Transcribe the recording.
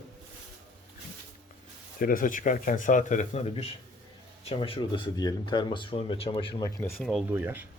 Terasa çıkarken sağ tarafına da bir çamaşır odası diyelim. Termosifon ve çamaşır makinesinin olduğu yer.